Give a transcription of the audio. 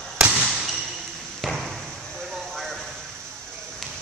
Play ball higher.